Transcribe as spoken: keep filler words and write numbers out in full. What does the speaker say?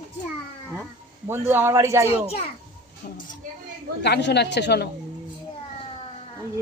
বন্ধু আমার বাড়ি যাইও। গান শোনাচ্ছে, শোনো।